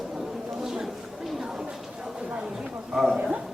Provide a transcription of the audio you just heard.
아.